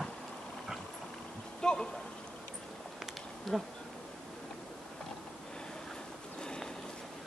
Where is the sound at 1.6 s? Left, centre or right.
Centre.